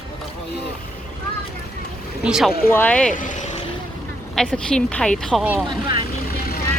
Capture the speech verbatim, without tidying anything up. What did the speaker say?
มีเฉาก๊วย ไอศครีมไผ่ทอง หวานเย็นๆจ้า